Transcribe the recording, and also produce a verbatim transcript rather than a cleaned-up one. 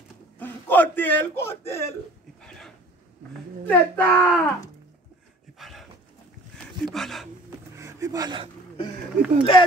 Kotel, kotel. L'État. Li pa la. Li pa la. Li pa la. Li pa la.